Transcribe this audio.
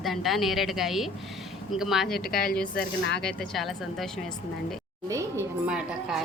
అంట నేరేడుకాయ. ఇంకా మా చెట్టుకాయలు చూసేసరికి నాకైతే చాలా సంతోషం వేస్తుందండి. అనమాట.